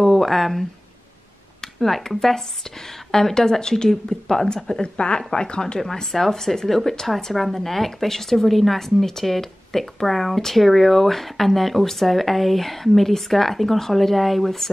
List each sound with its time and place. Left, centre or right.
0.0 s a sound: centre
1.6 s speech: centre
5.8 s speech: centre